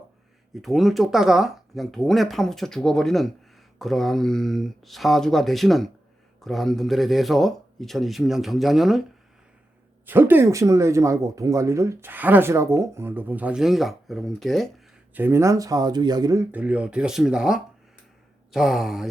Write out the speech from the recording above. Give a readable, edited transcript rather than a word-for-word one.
이 돈을 쫓다가 그냥 돈에 파묻혀 죽어버리는 그러한 사주가 되시는 그러한 분들에 대해서 2020년 경자년을 절대 욕심을 내지 말고 돈 관리를 잘 하시라고 오늘도 봄사주쟁이가 여러분께 재미난 사주 이야기를 들려드렸습니다. 자,